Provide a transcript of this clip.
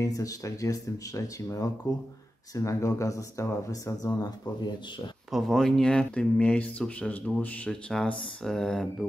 1943 roku synagoga została wysadzona w powietrze. Po wojnie w tym miejscu przez dłuższy czas był